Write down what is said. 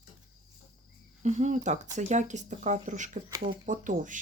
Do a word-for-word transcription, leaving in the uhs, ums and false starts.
Угу, так, це якість така трошки потовща.